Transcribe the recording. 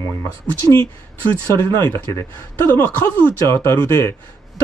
思います。うちに通知されてないだけで。ただまあ、数打ちゃ当たるで、